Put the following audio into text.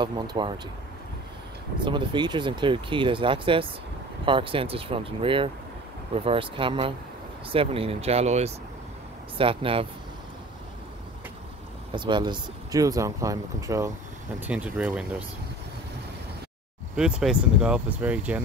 12-month warranty. Some of the features include keyless access, park sensors front and rear, reverse camera, 17-inch alloys, sat-nav, as well as dual zone climate control and tinted rear windows. Boot space in the Golf is very generous.